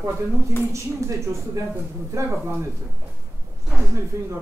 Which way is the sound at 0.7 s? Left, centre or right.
Right.